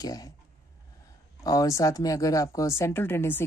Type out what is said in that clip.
क्या है। और साथ में अगर आपको सेंट्रल टेंडेंसी।